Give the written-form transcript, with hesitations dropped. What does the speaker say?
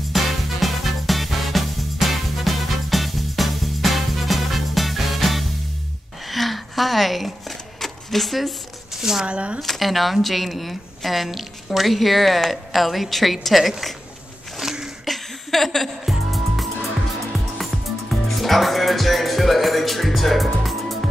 Hi, this is Lila. And I'm Janie, and we're here at LA Trade Tech. Alexander James here at LA Trade Tech.